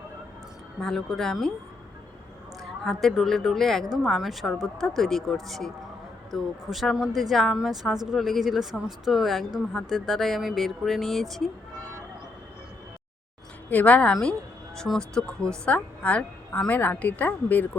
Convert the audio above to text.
ভালো করে আমি হাতে ডলে ডলে একদম আমের শরবতটা তৈরি করছি। তো খোসার মধ্যে যে আমের শাঁসগুলো লেগেছিলো সমস্ত একদম হাতের দ্বারাই আমি বের করে নিয়েছি। এবার আমি সমস্ত খোসা আর আমের আটিটা বের করে।